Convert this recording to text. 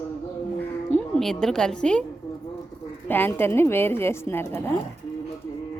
మీ ఇద్దరు కలిసి ప్యాంథర్ని వేరు చేస్తున్నారు కదా.